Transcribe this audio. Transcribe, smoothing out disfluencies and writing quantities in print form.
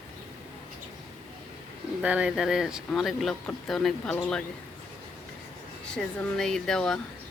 দাঁড়ায় দাঁড়ায় আমার এগুলো করতে অনেক ভালো লাগে, সেজন্যই দেওয়া।